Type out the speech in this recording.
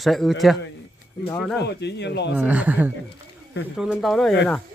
Saib wb thiab. Tsaug ntau ntau na.